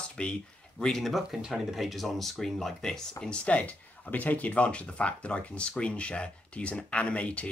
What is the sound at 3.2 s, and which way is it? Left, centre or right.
Speech, left.